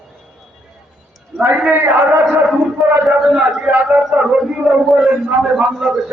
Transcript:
নাইলে এই আগাছা দূর করা যাবে না, যে আগাছা রবিউল আউয়ালের নামে বাংলাদেশে।